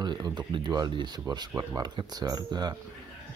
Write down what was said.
Untuk dijual di supermarket seharga.